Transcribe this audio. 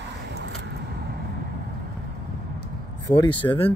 47?